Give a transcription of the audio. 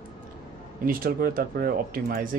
Install করে তারপরে অপটিমাইজে।